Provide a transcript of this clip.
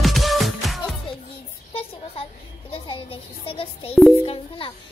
Esse foi o vídeo. Espero que tenham gostado. Se gostaram, deixe o seu gostei e se inscreve no canal.